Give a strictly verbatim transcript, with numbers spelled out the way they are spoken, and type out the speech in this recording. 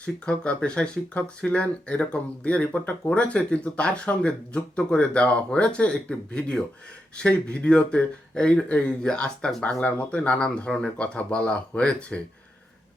শিক্ষক, পেশায় শিক্ষক ছিলেন, এরকম দিয়ে রিপোর্টটা করেছে। কিন্তু তার সঙ্গে যুক্ত করে দেওয়া হয়েছে একটি ভিডিও। সেই ভিডিওতে এই এই যে আজতক বাংলার মতো নানান ধরনের কথা বলা হয়েছে।